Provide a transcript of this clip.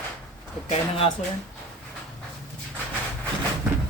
Pagkain ng aso yan.